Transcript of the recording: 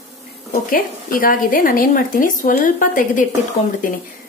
Okay, ಈಗಾಗಿದೆ. ನಾನು ಏನ್ ಮಾಡ್ತೀನಿ, ಸ್ವಲ್ಪ ತೆಗೆದು ಎತ್ತಿಟ್ಕೊಂಡ್ಬಿಡ್ತೀನಿ.